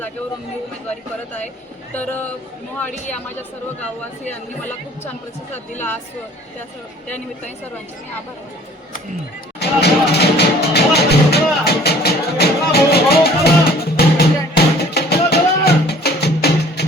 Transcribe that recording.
जागेवरून मी उमेदवारी करत आहे. तर मोहाडी या माझ्या सर्व गाववासियांनी मला खूप छान प्रतिसाद दिला आज. त्यानिमित्ताने सर्वांचे मी आभार मानते.